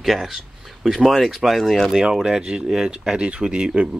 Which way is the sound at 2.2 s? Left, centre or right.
Right.